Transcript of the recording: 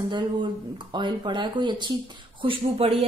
वो ऑयल पड़ा है, कोई अच्छी खुशबू पड़ी है।